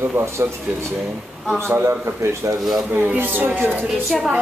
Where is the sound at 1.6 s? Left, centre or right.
Right.